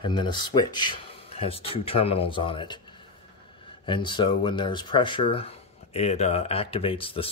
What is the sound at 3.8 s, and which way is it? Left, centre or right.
Speech, centre.